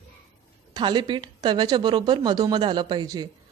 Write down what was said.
थालीपीठ तव्याच्या बरोबर मधोमध आलं पाहिजे.